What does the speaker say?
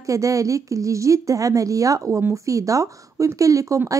كذلك اللي جد عملية ومفيدة، ويمكن لكم.